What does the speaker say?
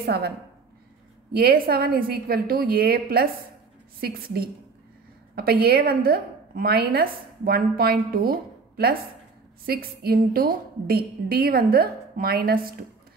7. A7 is equal to A plus 6D. அப்போ A வந்து -1.2 plus 6 into D, D வந்து -2.